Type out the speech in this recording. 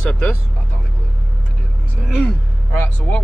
Set this? I thought it would. It didn't. So. All right, so what